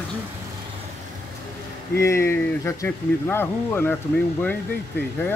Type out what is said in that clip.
E eu já tinha comido na rua, né? Tomei um banho e deitei. Já